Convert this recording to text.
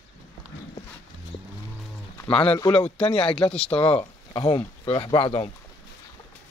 معانا الأولى والثانية عجلات اشتراء اهم في رح بعضهم.